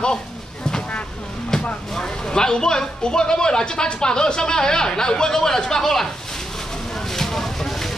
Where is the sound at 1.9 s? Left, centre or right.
Centre.